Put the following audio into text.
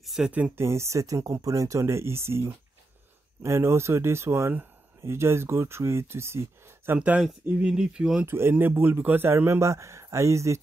certain things, certain components on the ECU. And also this one, you just go through it to see. Sometimes even if you want to enable, because I remember I used it.